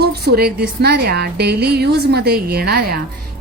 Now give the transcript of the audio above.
खूप सुरेख दिसणाऱ्या, डेली यूजमध्ये येणाऱ्या.